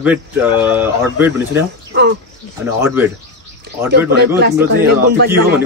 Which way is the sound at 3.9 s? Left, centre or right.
Right.